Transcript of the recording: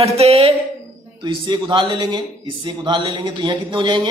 घटते, तो इससे एक उधार ले लेंगे, इससे एक उधार ले लेंगे, तो यहां कितने हो जाएंगे?